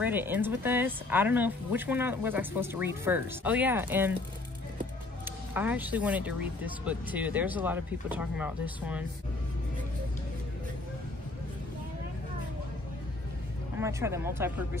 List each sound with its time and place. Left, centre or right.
0.0 s speech: centre
5.5 s speech: centre
13.7 s speech: centre